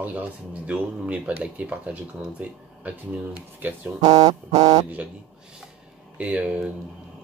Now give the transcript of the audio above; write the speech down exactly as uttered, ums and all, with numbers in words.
Regardé cette vidéo, n'oubliez pas de liker, partager, commenter, activer les notifications, comme je l'ai déjà dit. Et euh,